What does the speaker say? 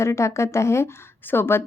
टाकत आहे. सोबत.